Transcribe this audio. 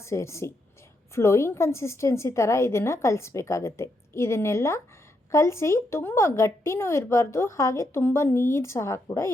ಸೇರಿಸಿ flowing consistency ಥರ ಇದನ್ನು ಕಲಿಸ್ಬೇಕಾಗತ್ತೆ. ಇದನ್ನೆಲ್ಲ ಕಲಸಿ ತುಂಬ ಗಟ್ಟಿನೂ ಇರಬಾರ್ದು, ಹಾಗೆ ತುಂಬ ನೀರು ಸಹ ಕೂಡ.